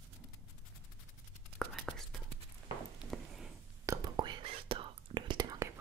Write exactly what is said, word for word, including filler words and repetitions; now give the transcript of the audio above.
Com'è questo? Dopo questo, l'ultimo che